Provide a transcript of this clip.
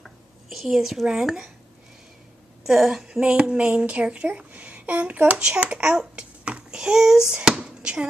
He is Ren, the main character, and go check out his channel.